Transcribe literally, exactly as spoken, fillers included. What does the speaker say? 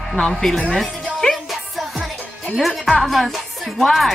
Now I'm feeling this. Look at her swag.